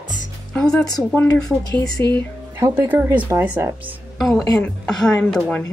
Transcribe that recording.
Oh, that's wonderful, Casey. How big are his biceps? Oh, and I'm the one who